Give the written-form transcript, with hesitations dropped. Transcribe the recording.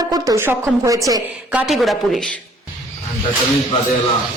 করতেও সক্ষম হয়েছে Katigorah police. Ang datamit badela.